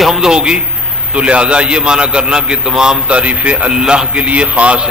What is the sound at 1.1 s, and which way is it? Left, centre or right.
A man's voice, right.